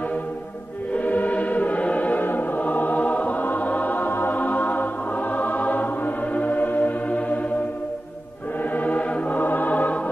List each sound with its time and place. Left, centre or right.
0.9 s choir: left
8.7 s music: left